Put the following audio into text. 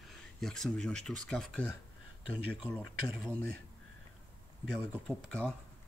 Jak chcę wziąć truskawkę, to będzie kolor czerwony białego popka.